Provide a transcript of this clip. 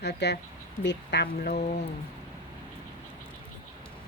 เราจะบิดต่ำลง